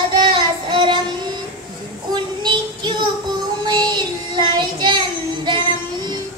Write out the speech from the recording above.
പാദസരം ഉണ്ണിക്കു ഭൂമിയില്ലായി ചന്ദനം.